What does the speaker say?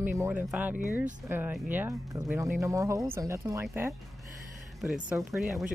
Me more than 5 years. Yeah, because we don't need no more holes or nothing like that. But it's so pretty. I wish